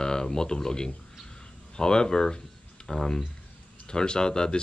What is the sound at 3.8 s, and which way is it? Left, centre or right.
Speech, centre.